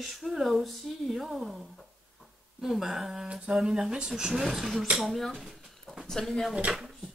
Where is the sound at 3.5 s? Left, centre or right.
Centre.